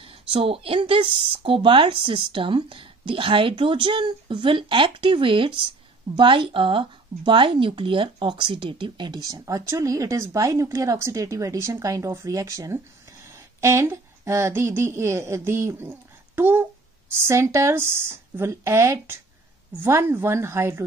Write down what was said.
So in this cobalt system, the hydrogen will activates by a binuclear oxidative addition. Actually, it is binuclear oxidative addition kind of reaction, and the two centers will add 1 1 hydrogen.